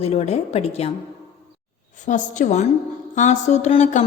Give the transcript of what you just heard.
ഇതിലൂടെ പഠിക്കാം. First one, ആസൂത്രണ.